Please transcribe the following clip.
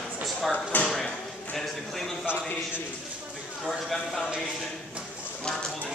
The Spark program. And that is the Cleveland Foundation, the George Gunn Foundation, the Mark Golden.